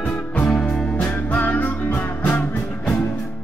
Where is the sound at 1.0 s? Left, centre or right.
Left.